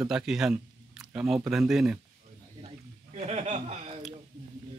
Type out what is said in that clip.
Ketagihan, nggak mau berhenti ini.